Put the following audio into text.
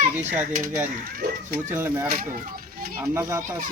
శిరీషాదేవి గారి సూచనల మేరకు అన్నదాత.